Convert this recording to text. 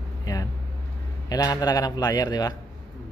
Yan. Kailangan talaga ng plier, di ba?